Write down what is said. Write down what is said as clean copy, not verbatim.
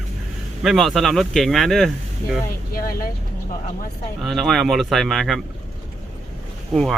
ไม่เหมาะสำหรับรถเก๋งมาเด้อดู เยอะเยอะเลยบอกเอามอไซค์ น้องอ้อยเอามอเตอร์ไซค์มาครับ ว้า